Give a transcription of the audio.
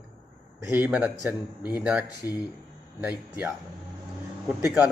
ഭീമനച്ചൻ മീനാക്ഷി നൈത്യാർ. കുട്ടിക്കാലം.